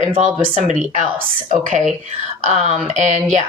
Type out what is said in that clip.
Involved with somebody else, okay? And yeah,